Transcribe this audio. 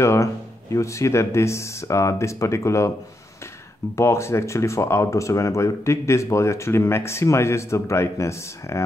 Here you see that this particular box is actually for outdoor. So whenever you tick this box, it actually maximizes the brightness.